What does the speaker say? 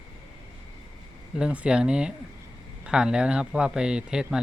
เรื่องเสียงนี้ผ่านแล้วนะครับ เพราะว่าไป test มา